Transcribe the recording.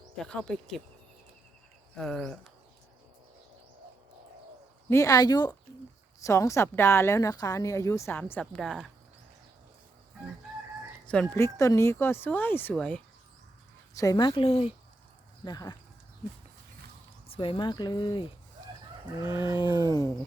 จะเข้าไปเก็บ นี่อายุ2 สัปดาห์แล้วนะคะ นี่อายุ3 สัปดาห์ ส่วนพริกต้นนี้ก็สวยสวย สวยมากเลย นะคะ สวยมากเลย นี่